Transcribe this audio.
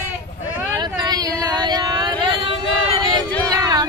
कैला यार।